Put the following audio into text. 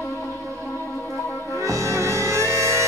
(no speech)